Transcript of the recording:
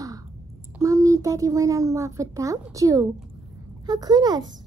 Mommy, Daddy went on walk without you. How could us?